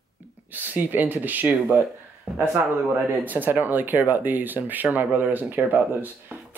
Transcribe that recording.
seep into the shoe, but that's not really what I did, since I don't really care about these, and I'm sure my brother doesn't care about those.